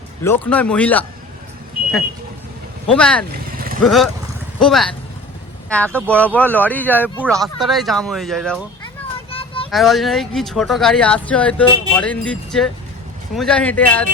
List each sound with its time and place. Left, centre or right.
0.2 s speech: centre
2.8 s speech: centre
3.3 s vehicle: right
3.8 s speech: centre
9.3 s child singing: centre
9.6 s speech: centre